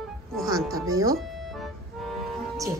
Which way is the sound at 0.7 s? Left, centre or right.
Centre.